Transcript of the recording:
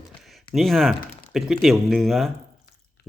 นี่ฮะเป็นก๋วยเตี๋ยวเนื้อ